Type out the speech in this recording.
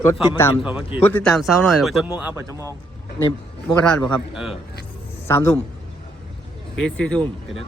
กดติดตาม กดติดตามสาวน้อย เปิดจักโมง เอาเปิดจักโมง นี่หมูกระทะบ่ครับ เออ 3 ทุ่ม ปิด 4 ทุ่ม ก็เดี๋ยว